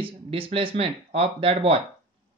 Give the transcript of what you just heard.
Displacement of that boy?